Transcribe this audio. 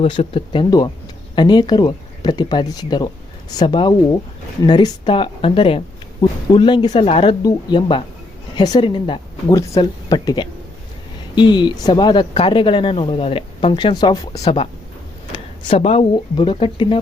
ನಿರ್ವಹಿಸುತ್ತಿತ್ತೆಂದು ಅನೇಕರು ಪ್ರತಿಪಾದಿಸಿದರು. ಸಭಾವು ನರಿಸ್ತಾ, ಅಂದರೆ ಉಲ್ಲಂಘಿಸಲಾರದ್ದು ಎಂಬ ಹೆಸರಿನಿಂದ ಗುರುತಿಸಲ್ಪಟ್ಟಿದೆ. ಈ ಸಭಾದ ಕಾರ್ಯಗಳನ್ನು ನೋಡೋದಾದರೆ, ಫಂಕ್ಷನ್ಸ್ ಆಫ್ ಸಭಾ. ಸಭಾವು ಬುಡಕಟ್ಟಿನ.